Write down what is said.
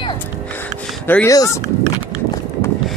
There he is.